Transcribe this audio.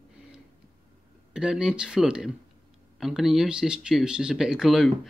I don't need to flood him. I'm going to use this juice as a bit of glue.